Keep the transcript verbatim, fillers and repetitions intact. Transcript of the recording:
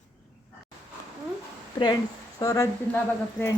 Friends, Swaraj बघा friend.